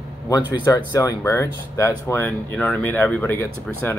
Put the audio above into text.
Once we start selling merch, that's when, you know what I mean, everybody gets a percentage.